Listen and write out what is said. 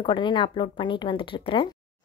உடனே நான் அப்லோட் பண்ணிட்டு வந்துட்டுருக்கிறேன்.